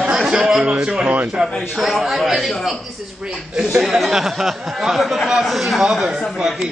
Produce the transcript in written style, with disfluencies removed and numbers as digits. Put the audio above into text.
Good point. I really think this is rigged. Picasso's mother fucking.